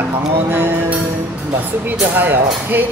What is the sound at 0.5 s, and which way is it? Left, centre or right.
Speech, right.